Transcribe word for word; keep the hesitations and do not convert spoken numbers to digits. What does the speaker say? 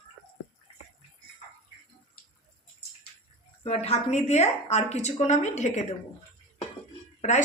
এবার ঢাকনি দিয়ে আর কিছুক্ষণ আমি ঢেকে দেবো, প্রায়।